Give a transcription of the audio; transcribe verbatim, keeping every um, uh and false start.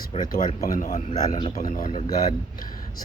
Spiritual, Panginoon, lalo na, Panginoon, Lord God.